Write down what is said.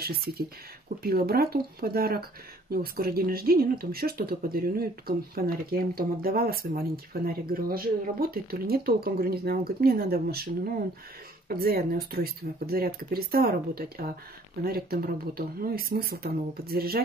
Светить. Купила брату подарок. У него скоро день рождения, ну там еще что-то подарю. Ну и фонарик. Я ему там отдавала свой маленький фонарик. Говорю, ложи, работает то ли нет толком. Говорю, не знаю. Он говорит, мне надо в машину. Но он подзарядное устройство, подзарядка перестала работать, а фонарик там работал. Ну и смысл там его подзаряжать.